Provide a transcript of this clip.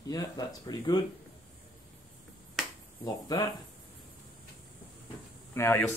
Yeah, that's pretty good. Lock that. Now you'll